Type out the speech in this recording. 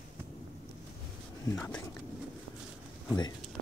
Nothing. Okay.